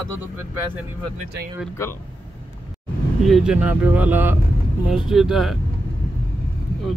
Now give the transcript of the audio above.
तो फिर पैसे नहीं भरने चाहिए बिल्कुल। ये जनाबे वाला मस्जिद है।